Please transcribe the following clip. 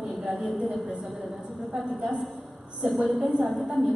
El gradiente de presión de las venas suprahepáticas, se puede pensar que también